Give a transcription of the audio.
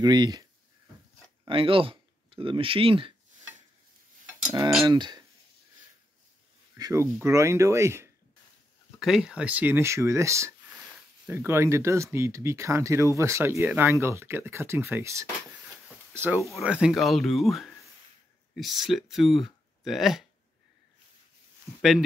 Degree angle to the machine and I shall grind away. Okay, I see an issue with this. The grinder does need to be canted over slightly at an angle to get the cutting face. So what I think I'll do is slip through there, bend